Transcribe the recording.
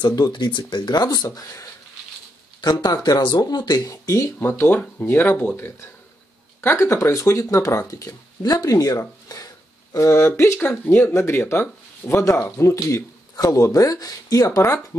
До 35 градусов, контакты разомкнуты и мотор не работает. Как это происходит на практике? Для примера, печка не нагрета, вода внутри холодная и аппарат